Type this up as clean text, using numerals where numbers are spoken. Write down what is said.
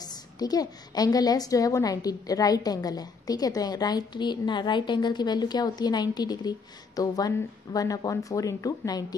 ठीक है, angle S जो है वो 90 राइट एंगल है, ठीक है। तो राइट एंगल की वैल्यू क्या होती है 90 डिग्री, तो 1 1/4 इंटू 90।